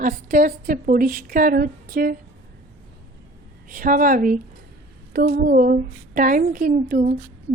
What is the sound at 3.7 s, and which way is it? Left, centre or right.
A woman's voice, right.